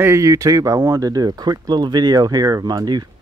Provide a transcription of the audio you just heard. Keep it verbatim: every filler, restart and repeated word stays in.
Hey YouTube, I wanted to do a quick little video here of my new